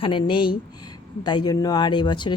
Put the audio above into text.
এখানে নেই, তাই জন্য আর এবছরে।